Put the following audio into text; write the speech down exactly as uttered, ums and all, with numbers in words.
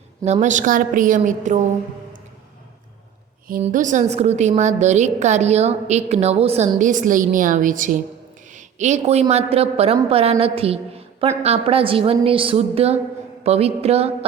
નમસ્કાર પ્રિય મિત્રો, હિન્દુ સંસ્કૃતિમાં દરેક કાર્ય એક નવો સંદેશ લઈને આવે છે. એ કોઈ માત્ર પરંપરા નથી, પણ આપણા જીવનને શુદ્ધ, પવિત્ર.